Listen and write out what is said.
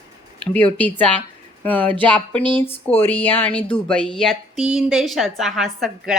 ब्युटीचा Japanese, Korea आणि Dubai या तीन देशाचा हा सगळा.